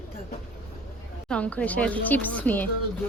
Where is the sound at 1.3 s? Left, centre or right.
Centre.